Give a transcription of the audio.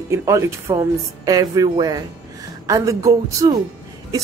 in all its forms everywhere. And the go-to is